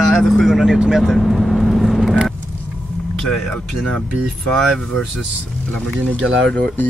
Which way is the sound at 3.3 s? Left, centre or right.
Centre.